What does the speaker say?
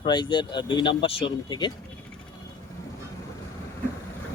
প্রাইজের 2 number showroom থেকে।